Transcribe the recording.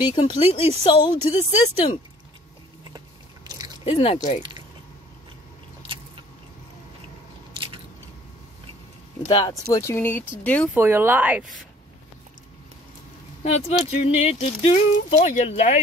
Be completely sold to the system. Isn't that great? That's what you need to do for your life. That's what you need to do for your life.